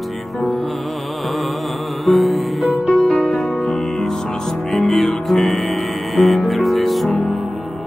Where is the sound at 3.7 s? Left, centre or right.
Centre.